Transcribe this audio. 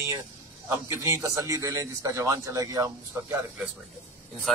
है। हम कितनी तसल्ली दे लें, जिसका जवान चला गया, हम उसका क्या रिप्लेसमेंट है इंसान।